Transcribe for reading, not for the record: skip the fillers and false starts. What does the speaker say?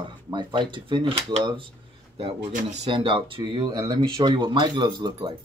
My Fight to Finish gloves that we're going to send out to you. And let me show you what my gloves look like.